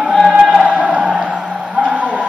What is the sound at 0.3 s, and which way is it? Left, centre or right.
Music, right.